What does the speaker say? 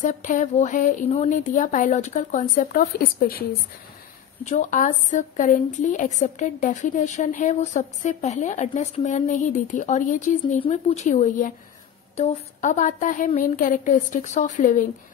है वो है, इन्होंने दिया biological concept of species. जो आज currently accepted definition है वो सबसे पहले अर्नेस्ट मेयर ने ही दी थी और ये चीज नीट में पूछी हुई है। तो अब आता है main characteristics of living.